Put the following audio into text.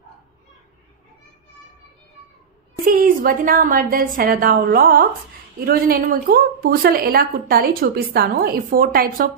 This is Vadina Mardal Sarada vlogs. ఈరోజు నేను మీకు పూసలు ఎలా కుట్టాలి చూపిస్తాను. ఈ 4 టైప్స్ ఆఫ్